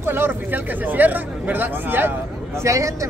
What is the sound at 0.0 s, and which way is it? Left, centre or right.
Speech, right.